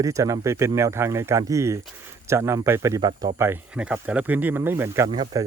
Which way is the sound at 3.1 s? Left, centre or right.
Right.